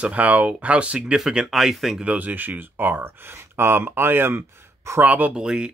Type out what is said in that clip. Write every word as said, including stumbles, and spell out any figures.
Of how, how significant I think those issues are. Um, I am probably